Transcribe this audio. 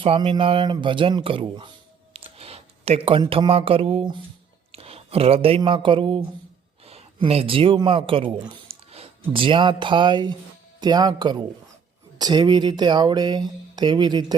સ્વામિનારાયણ ભજન કરવું, તે કંઠમાં કરવું, હૃદયમાં કરવું ને જીવમાં કરવું, જ્યાં થાય ત્યાં કરવું, જેવી રીતે આવડે તેવી રીતે.